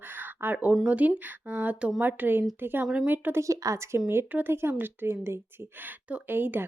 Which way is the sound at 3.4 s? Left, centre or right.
Right.